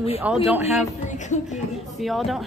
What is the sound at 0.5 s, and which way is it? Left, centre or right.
Speech, centre.